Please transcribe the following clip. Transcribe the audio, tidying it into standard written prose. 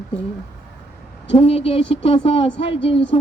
때 종에게 시켜서 살진.